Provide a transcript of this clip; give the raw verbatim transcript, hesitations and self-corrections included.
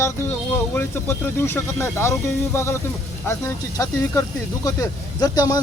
चार दिवस व- वळीचं पत्र देऊ शकत नाहीत. आरोग्य विभागाला तुम्ही आज त्यांची छाती ही करते, दुखते. जर त्या माणसाला.